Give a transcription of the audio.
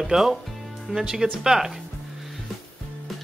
Go, and then she gets it back.